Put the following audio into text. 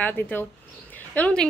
Então eu não tenho.